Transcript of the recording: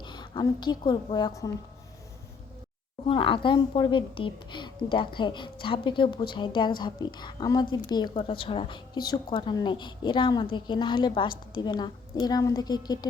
আমি কি করব এখন? তখন আগামী পর্বের দ্বীপ দেখে ঝাঁপিকে বোঝায়, দেখ ঝাঁপি, আমাদের বিয়ে করা ছাড়া কিছু করার নেই, এরা আমাদেরকে না হলে বাঁচতে দিবে না, এরা আমাদেরকে কেটে।